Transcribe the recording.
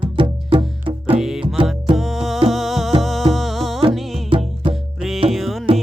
ప్రేమతో ప్రియుని.